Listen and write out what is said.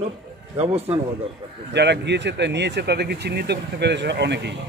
ব্যবস্থা নেওয়া দরকার। যারা গিয়েছে তা নিয়েছে তাদেরকে চিহ্নিত করতে পেরেছে অনেকেই।